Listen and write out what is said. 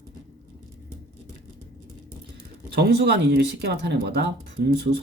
정수간 인위를 쉽게 나타내면 뭐다? 분수.